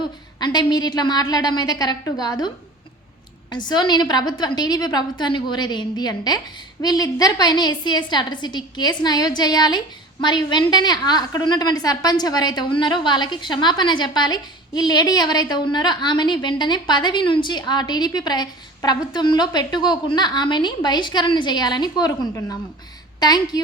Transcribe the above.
అంటే మీరు ఇట్లా మాట్లాడడం అయితే కరెక్ట్ కాదు. సో నేను టీడీపీ ప్రభుత్వాన్ని కోరేది ఏంటి అంటే వీళ్ళిద్దరి పైన SC ST atrocity case నమోదు చేయాలి. మరియు వెంటనే అక్కడ ఉన్నటువంటి సర్పంచ్ ఎవరైతే ఉన్నారో వాళ్ళకి క్షమాపణ చెప్పాలి. ఈ లేడీ ఎవరైతే ఉన్నారో ఆమెని వెంటనే పదవి నుంచి ఆ టీడీపీ ప్రభుత్వంలో పెట్టుకోకుండా ఆమెని బహిష్కరణ చేయాలని కోరుకుంటున్నాము. Thank you.